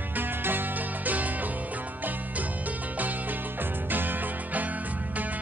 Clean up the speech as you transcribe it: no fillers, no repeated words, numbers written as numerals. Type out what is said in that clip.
(no speech)